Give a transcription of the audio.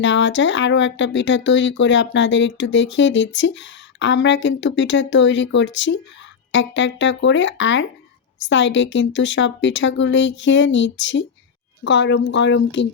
নেওয়া যায়। আরও একটা পিঠা তৈরি করে আপনাদের একটু দেখিয়ে দিচ্ছি। আমরা কিন্তু পিঠা তৈরি করছি একটা একটা করে, আর সাইডে কিন্তু সব পিঠাগুলোই খেয়ে নিচ্ছি। গরম গরম কিন্তু।